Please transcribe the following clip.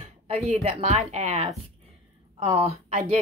Of you that might ask, I did